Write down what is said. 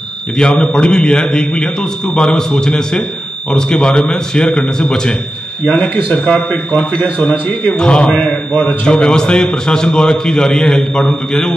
यदि आपने पढ़ भी लिया है, देख भी लिया, तो उसके बारे में सोचने से और उसके बारे में शेयर करने से बचें। यानी कि सरकार पे कॉन्फिडेंस होना चाहिए कि वो हाँ, हमें बहुत अच्छा जो व्यवस्था ये प्रशासन द्वारा की जा रही है, हेल्थ डिपार्टमेंट की जा रही है,